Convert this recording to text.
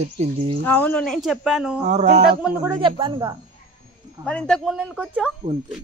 చెప్పింది. అవును, నేను చెప్పాను, ఇంతకు ముందు కూడా చెప్పానుగా. మరి ఇంతకు ముందు ఎందుకు వచ్చావు?